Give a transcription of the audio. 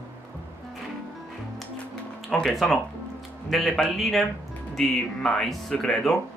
Ok, sono delle palline di mais, credo.